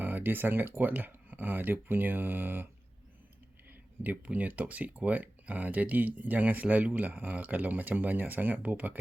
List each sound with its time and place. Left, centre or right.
0.0 s speech: right
4.0 s speech: right